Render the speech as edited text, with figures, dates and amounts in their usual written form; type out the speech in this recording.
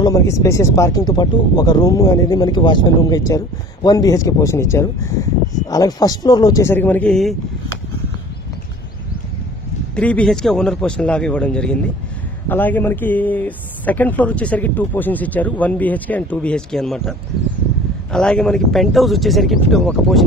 మనకి స్పేసియస్ పార్కింగ్తో పాటు ఒక రూమ్ అనేది మనకి వాచ్మెన్ రూమ్గా ఇచ్చారు. 1 BHK portion ఇచ్చారు. అలాగే ఫస్ట్ ఫ్లోర్లో వచ్చేసరికి మనకి 3 BHK owner portion లాగా ఇవ్వడం జరిగింది. అలాగే మనకి సెకండ్ ఫ్లోర్ వచ్చేసరికి 2 పోర్షన్స్ ఇచ్చారు, 1 BHK and 2 BHK అనమాట. అలాగే మనకి పెంట్ హౌస్ వచ్చేసరికి ఒక పోర్షన్.